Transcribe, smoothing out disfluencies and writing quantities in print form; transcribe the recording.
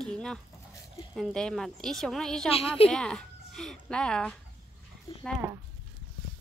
Ký nó nên đây mà ít sống nó ít rau ha bé à. Lại à, lại à.